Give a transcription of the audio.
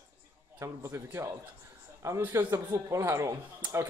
Kan bero på att det är för kallt. Ja, men nu ska jag titta på fotbollen här då. Jag